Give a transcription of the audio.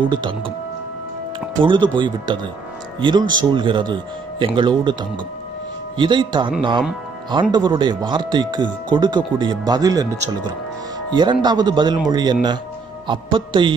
தங்கும். பொழுது போய்விட்டது, இருள் சூழ்கிறது, எங்களோடு தங்கும். இதைத்தான் நாம் ஆண்டவருடைய வார்த்தைக்கு கொடுக்கக்கூடிய பதில் என்று சொல்கிறோம். இரண்டாவது பதில் மொழி என்ன? அப்பத்தை